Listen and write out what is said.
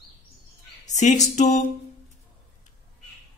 6 2।